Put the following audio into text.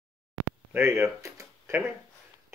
There you go. Come here.